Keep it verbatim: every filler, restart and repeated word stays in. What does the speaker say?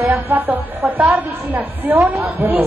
Ha fatto quattordici nazioni Ah, quello. In.